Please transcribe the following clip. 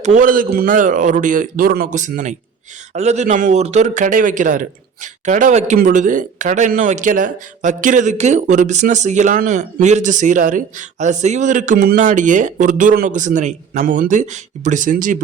போகிறதுக்கு முன்னால் அவருடைய தூரநோக்கு சிந்தனை. அல்லது நம்ம ஒருத்தர் கடை வைக்கிறாரு, கடை வைக்கும் பொழுது கடை இன்னும் வைக்கலை, வைக்கிறதுக்கு ஒரு பிஸ்னஸ் செய்யலான்னு முயற்சி செய்கிறாரு. அதை செய்வதற்கு முன்னாடியே ஒரு தூரநோக்கு சிந்தனை, நம்ம வந்து இப்படி செஞ்சு.